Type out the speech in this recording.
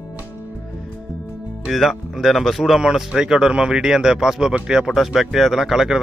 இதுதான் இந்த நம்ம Pseudomonas, trichoderma viride, அந்த phospho bacteria, potash bacteria இதெல்லாம் கலக்கிறது.